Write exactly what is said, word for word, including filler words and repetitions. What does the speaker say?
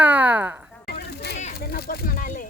नकोच म्हणाले.